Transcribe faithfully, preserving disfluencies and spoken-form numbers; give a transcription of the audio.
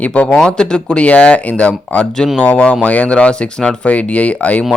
இப்போ பார்த்துட்டு இருக்கக்கூடிய இந்த Arjun Noah Mahindra six nought five D I I.